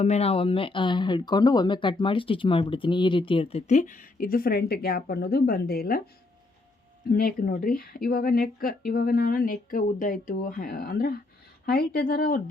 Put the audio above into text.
ಒಮ್ಮೆ ನಾವು ಒಮ್ಮೆ ಹಿಡ್ಕೊಂಡು ಒಮ್ಮೆ ಕಟ್ ಮಾಡಿ ಸ್ಟಿಚ್ ಮಾಡಿಬಿಡ್ತೀನಿ. ಈ ರೀತಿ ಇರ್ತೈತಿ ಇದು. ಫ್ರಂಟ್ ಗ್ಯಾಪ್ ಅನ್ನೋದು ಬಂದೇ ಇಲ್ಲ. ನೆಕ್ ನೋಡಿರಿ, ಇವಾಗ ನಾನು ನೆಕ್ ಉದ್ದ ಆಯಿತು ಅಂದ್ರೆ ಹೈಟ್ ಇದಾರ ಅವ್ರು.